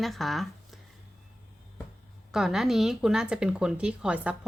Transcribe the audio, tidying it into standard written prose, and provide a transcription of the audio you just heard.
นะคะ ก่อนหน้านี้คุณน่าจะเป็นคนที่คอยซัพ